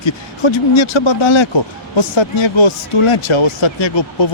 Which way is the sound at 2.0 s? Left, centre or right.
Left.